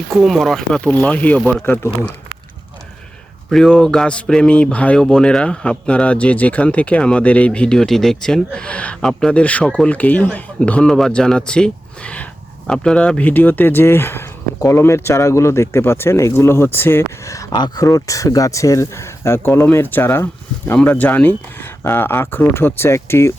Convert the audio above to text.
আলাইকুম রহমতুল্লাহি বরকাতুহ। প্রিয় গাছপ্রেমী ভাই ও বোনেরা, আপনারা যে যেখান থেকে আমাদের এই ভিডিওটি দেখছেন আপনাদের সকলকেই ধন্যবাদ জানাচ্ছি। আপনারা ভিডিওতে যে কলমের চারাগুলো দেখতে পাচ্ছেন, এগুলো হচ্ছে আখরোট গাছের কলমের চারা। আমরা জানি আখরোট হচ্ছে একটি